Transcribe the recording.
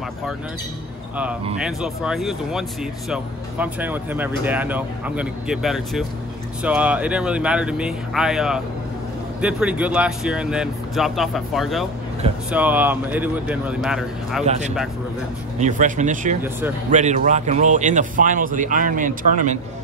My partners, Angelo Ferrari, he was the 1 seed, so if I'm training with him every day, I know I'm going to get better too. So it didn't really matter to me. I did pretty good last year and then dropped off at Fargo. Okay. So it didn't really matter. I came back for revenge. And you're a freshman this year? Yes, sir. Ready to rock and roll in the finals of the Ironman tournament.